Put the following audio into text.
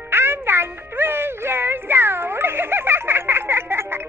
And I'm 3 years old.